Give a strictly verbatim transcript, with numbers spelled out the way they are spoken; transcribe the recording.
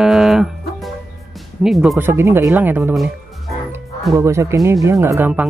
Ini gua gosok gini nggak hilang ya teman-teman ya. Gua gosok ini dia nggak gampang.